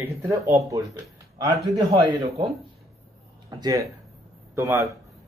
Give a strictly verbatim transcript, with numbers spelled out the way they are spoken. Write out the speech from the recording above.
এক্ষেত্রে অফ বসবে। আর যদি হয় এরকম যে তোমার।